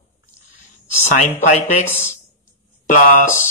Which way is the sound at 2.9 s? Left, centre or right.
Left.